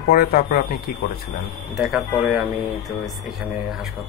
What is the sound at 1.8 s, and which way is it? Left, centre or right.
Speech, centre.